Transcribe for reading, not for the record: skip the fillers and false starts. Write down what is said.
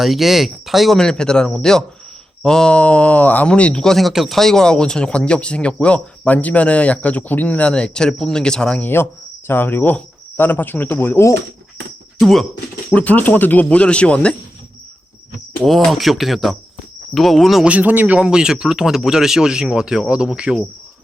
이게 tiger millipede라는 건데요. 아무리 누가 생각해도 tiger하고는 전혀 관계없이 생겼고요. 만지면은 약간 좀 구린내 나는 액체를 뿜는 게 자랑이에요. 자, 그리고 다른 파충류 또 뭐야? 오! 이거 뭐야? 우리 블루통한테 누가 모자를 씌워왔네? 와, 귀엽게 생겼다. 누가 오늘 오신 손님 중 한 분이 저희 블루통한테 모자를 씌워주신 것 같아요. 아, 너무 귀여워.